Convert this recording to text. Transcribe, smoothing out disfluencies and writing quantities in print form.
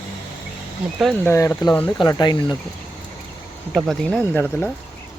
முட்டை இந்த இடத்துல வந்து கலெக்டாகி நின்றுக்கும். முட்டை பார்த்திங்கன்னா இந்த இடத்துல.